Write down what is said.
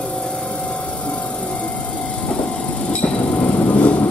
(no speech)